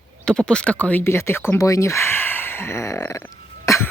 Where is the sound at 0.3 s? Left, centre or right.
Centre.